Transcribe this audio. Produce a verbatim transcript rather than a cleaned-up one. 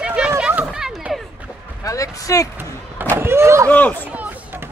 Ale krzyknij! Już!